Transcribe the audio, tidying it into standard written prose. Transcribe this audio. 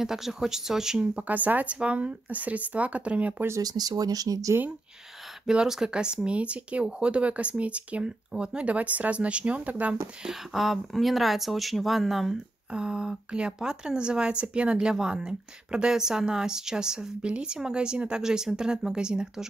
Мне также хочется очень показать вам средства, которыми я пользуюсь на сегодняшний день. Белорусской косметики, уходовой косметики. Вот. Ну и давайте сразу начнем тогда. Мне нравится очень ванна Клеопатра, называется, пена для ванны. Продается она сейчас в Белите магазине, также есть в интернет-магазинах тоже.